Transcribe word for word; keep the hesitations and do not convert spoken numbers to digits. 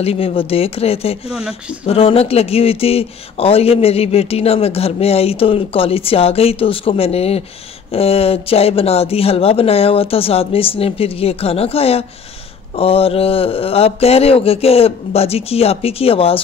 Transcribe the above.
गली में वो देख रहे थे, रौनक रौनक लगी हुई थी। और ये मेरी बेटी ना, मैं घर में आई तो कॉलेज से आ गई, तो उसको मैंने चाय बना दी, हलवा बनाया हुआ था साथ में, इसने फिर ये खाना खाया। और आप कह रहे होगे कि बाजी की आप ही की आवाज़।